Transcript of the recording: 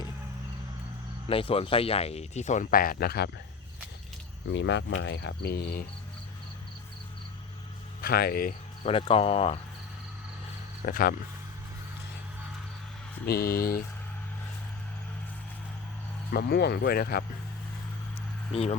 ในสวนไทรใหญ่ที่โซน 8 นะครับ มีมากมายครับ มี ไผ่มะละกอ นะครับ มี มะม่วงด้วยนะครับ มีมะ